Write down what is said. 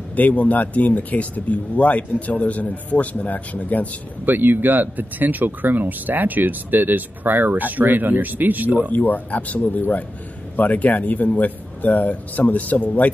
They will not deem the case to be ripe until there's an enforcement action against you. But you've got potential criminal statutes that is prior restraint on your speech, though. You are absolutely right. But again, even with some of the civil rights